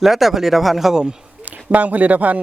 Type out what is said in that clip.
แล้วแต่ผลิตภัณฑ์ครับผม บางผลิตภัณฑ์